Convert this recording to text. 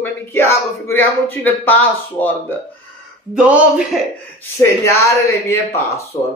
Come mi chiamo, figuriamoci le password. Dove segnare le mie password?